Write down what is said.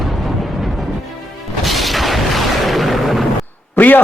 പ്രിയ.